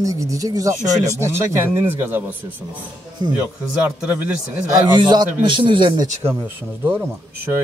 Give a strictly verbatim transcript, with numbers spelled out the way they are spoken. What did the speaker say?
Gidecek, yüz altmışın üstüne Şöyle, bunda çıkmayacak. Kendiniz gaza basıyorsunuz. Yok, hızı arttırabilirsiniz veya Abi yüz altmışın azaltabilirsiniz. Üzerine çıkamıyorsunuz, doğru mu? Şöyle.